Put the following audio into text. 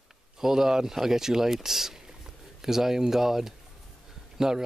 Hold on, I'll get you lights. Because I am God. Not really.